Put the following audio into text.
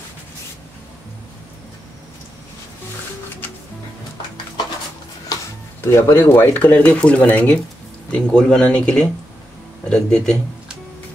तो यहाँ पर एक वाइट कलर के फूल बनाएंगे, तो गोल बनाने के लिए रख देते हैं।